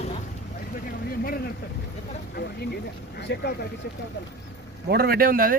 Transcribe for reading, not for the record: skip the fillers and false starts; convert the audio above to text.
Motor పెట్టే ఉంది అది.